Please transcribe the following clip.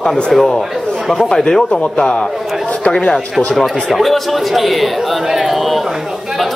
たんですけど、まあ、今回出ようと思ったきっかけみたいなのちょっと教えてもらっていいですか？俺は正直、まあ、